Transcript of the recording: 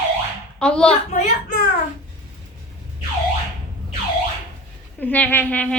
Allah. Yapma yapma.